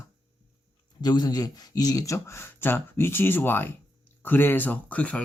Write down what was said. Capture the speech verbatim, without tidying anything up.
이제 여기서 이제 is겠죠? 자, which is why. 그래서 그 결.